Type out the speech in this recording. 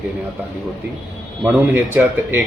देण्यात आली होती. म्हणून ह्याच्यात एक.